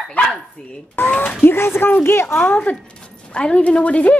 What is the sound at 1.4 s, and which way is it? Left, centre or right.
Speech, left.